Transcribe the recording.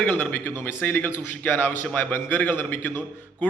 നിർമ്മിക്കുന്നു, മിസൈലുകൾ സൂക്ഷിക്കാൻ ആവശ്യമായ ബങ്കറുകൾ നിർമ്മിക്കുന്നു.